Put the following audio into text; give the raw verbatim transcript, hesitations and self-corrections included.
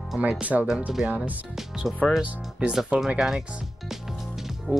I might sell them, to be honest. So first is the full mechanics.